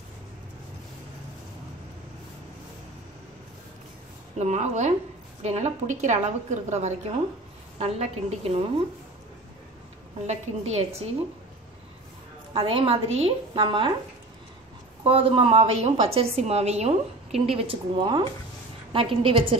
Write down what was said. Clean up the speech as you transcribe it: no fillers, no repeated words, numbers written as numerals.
இந்த மாவை இப்படி நல்லா பிடிக்கிற அளவுக்கு இருக்கிற வரைக்கும் நல்லா கிண்டிக்கணும். நல்லா கிண்டியாச்சு. அதே மாதிரி நம்ம கோதுமை மாவையும் பச்சரிசி மாவையும் கிண்டி வச்சுக்குவோம். நான் கிண்டி வச்சு.